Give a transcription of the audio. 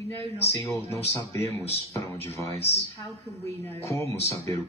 Senhor, não sabemos para onde vais. Como saber o